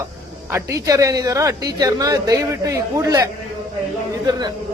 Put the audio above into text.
ಆ ಟೀಚರ್ ಏನಿದಾರೋ ಆ ಟೀಚರ್ನ ದಯವಿಟ್ಟು ಈ ಕೂಡಲೇ ಇದನ್ನ.